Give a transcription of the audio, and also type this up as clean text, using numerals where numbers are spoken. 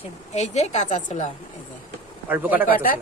এই যে কাঁচা ছোলা, এই যে অল্প কটা কাঁচা।